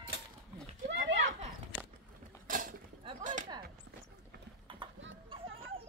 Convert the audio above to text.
ابوالفضل.